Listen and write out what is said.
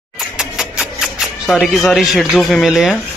सारी की सारी शिट्जू फीमेलें हैं।